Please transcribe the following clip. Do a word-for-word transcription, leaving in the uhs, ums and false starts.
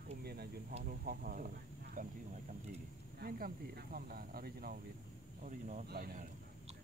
អូមានអាយន្តហោះនោះហោះ កម្មវិធីហ្នឹងកម្មវិធី មានកម្មវិធីធម្មតា original វា Original កន្លែងណា?